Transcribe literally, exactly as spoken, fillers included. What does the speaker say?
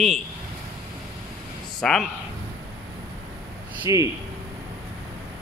三、四。